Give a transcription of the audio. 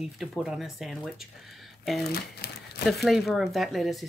To put on a sandwich, and the flavor of that lettuce is